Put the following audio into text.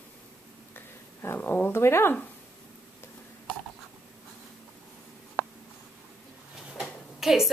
All the way down. Okay, so